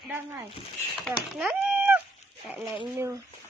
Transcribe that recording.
ដឹងហើយ។ ណាណានោះ។